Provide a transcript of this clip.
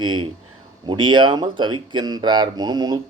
முடியாமல் தவிக்கின்றார். முணுமுணுத்து.